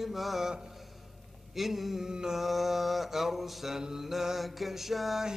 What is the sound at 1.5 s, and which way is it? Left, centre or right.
Mantra, centre.